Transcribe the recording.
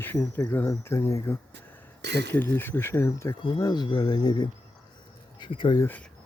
Świętego Antoniego. Ja kiedyś słyszałem taką nazwę, ale nie wiem, czy to jest.